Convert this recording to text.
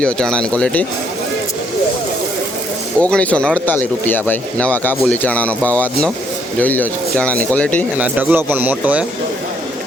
લો ચણાની ક્વોલિટી, 1948 રૂપિયા ભાઈ નવા કાબુલી ચણાનો ભાવ આજનો. જોઈ લો ચણાની ક્વોલિટી અને ઢગલો પણ મોટો છે.